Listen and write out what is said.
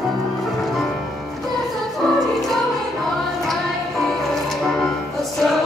There's a party going on right here.